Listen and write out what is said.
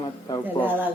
Taupo.